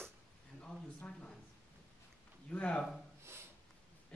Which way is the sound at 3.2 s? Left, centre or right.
Right.